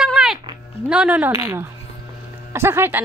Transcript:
Ang heart? No. Asang heart?